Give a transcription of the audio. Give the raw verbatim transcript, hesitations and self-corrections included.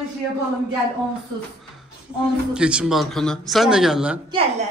Yapalım gel onsuz. Onsuz. Geçin balkona. Sen de gel lan. Gel lan.